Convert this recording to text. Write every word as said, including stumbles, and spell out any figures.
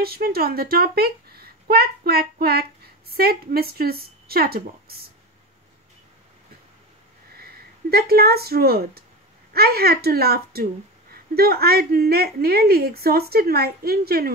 On the topic, "Quack, quack, quack," said Mistress Chatterbox. The class roared. I had to laugh too, though I'd ne- nearly exhausted my ingenuity.